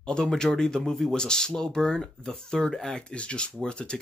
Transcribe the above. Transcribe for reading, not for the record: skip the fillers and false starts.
Although majority of the movie was a slow burn, the third act is just worth to take.